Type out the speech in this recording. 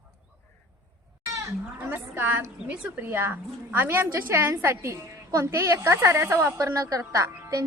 नमस्कार, मी सुप्रिया. आम्ही आमच्या शेळ्यांसाठी कोणत्याही एका चाऱ्याचा वापर न करता.